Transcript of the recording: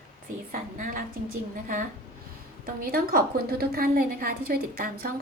สีสันน่ารักจริง ๆนะคะ ตรงนี้ต้องขอบคุณทุกๆท่านเลยนะคะ ที่ช่วยติดตามช่อง